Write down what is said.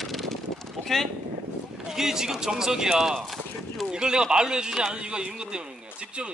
오케이? 이게 지금 정석이야. 이걸 내가 말로 해주지 않은 이유가 이런 것 때문인 거야. 직접.